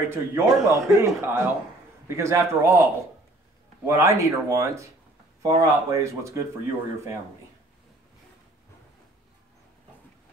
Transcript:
To your well-being, Kyle, because after all, what I need or want far outweighs what's good for you or your family.